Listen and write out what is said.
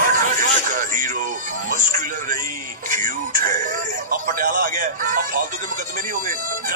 इसका hero muscular नहीं, cute है। अब पटियाला आ गया, अब फालतू के मुकदमे नहीं होंगे।